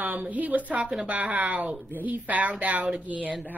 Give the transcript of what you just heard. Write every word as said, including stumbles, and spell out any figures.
Um, he was talking about how he found out again.